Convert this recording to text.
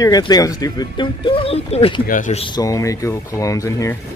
You're going to think I'm stupid. Don't do it. Guys, there's so many good colognes in here.